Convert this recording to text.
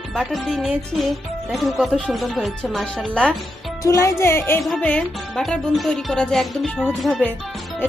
Butter দিয়ে নিয়েছি। দেখেন কত সুন্দর হয়েছে মাশাআল্লাহ। চুলায় যে এইভাবে বাটার বোন তৈরি করা যায় একদম সহজভাবে।